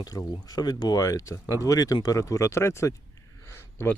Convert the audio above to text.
Траву. Що відбувається? На дворі температура 30,